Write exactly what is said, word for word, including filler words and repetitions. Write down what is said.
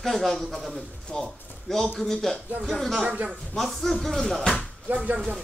っかりガード固めて、そう、よく見て、来るな、まっすぐ来るんだから。ジャブジャブジャブ。